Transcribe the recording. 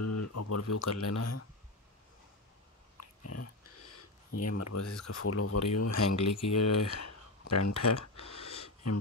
Overview कर लेना है। ये हमारे पास इसका फुल ओवरव्यू। हैंगली की ये पैंट है।